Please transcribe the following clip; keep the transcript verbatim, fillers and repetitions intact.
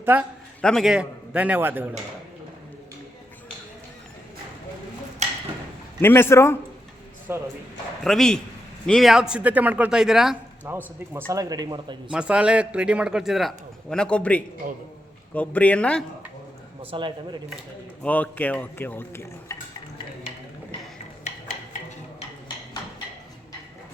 ತಮಗೆ ಧನ್ಯವಾದಗಳು. ನಿಮ್ಮ ಹೆಸರು? ಸರ್, ರವಿ. ರವಿ, ನೀವು ಯಾವ್ದು ಸಿದ್ಧತೆ ಮಾಡ್ಕೊಳ್ತಾ ಇದ್ದೀರಾ? ನಾವು ಸದ್ಯಕ್ಕೆ ಮಸಾಲೆಗೆ ರೆಡಿ ಮಾಡ್ತಾ ಇದ್ವಿ. ಮಸಾಲೆ ರೆಡಿ ಮಾಡ್ಕೊಳ್ತಿದ್ದೀರಾ, ಒಣ ಕೊಬ್ಬರಿ? ಹೌದು. ಕೊಬ್ಬರಿಯನ್ನು ಮಸಾಲೆ ಐಟಮೇ ರೆಡಿ ಮಾಡ್ತಾ ಇದ್ದೀವಿ. Okay okay okay.